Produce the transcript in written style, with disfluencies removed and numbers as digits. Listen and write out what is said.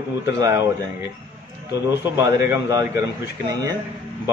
कबूतर ज़ाया हो जाएंगे। तो दोस्तों बाजरे का मिजाज गर्म खुश्क नहीं है।